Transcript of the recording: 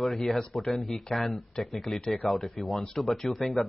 He has put in, he can technically take out if he wants to, but you think that